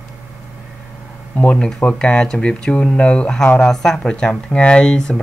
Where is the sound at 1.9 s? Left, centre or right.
Centre.